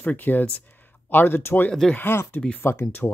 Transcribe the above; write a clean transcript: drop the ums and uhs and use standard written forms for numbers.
For kids are the toy. There have to be fucking toys.